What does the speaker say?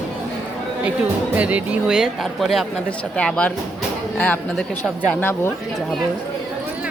একটু রেডি হয়ে তারপরে আপনাদের সাথে আবার আপনাদেরকে সব জানাবো, যাবো।